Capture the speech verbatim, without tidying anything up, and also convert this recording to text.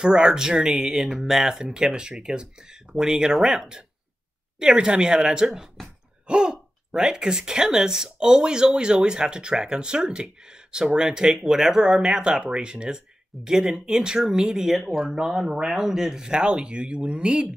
For our journey in math and chemistry, because when are you gonna round? Every time you have an answer, oh, right? Because chemists always, always, always have to track uncertainty. So we're gonna take whatever our math operation is, get an intermediate or non-rounded value. You need